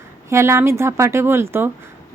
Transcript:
ह्याला आम्ही धपाटे बोलतो.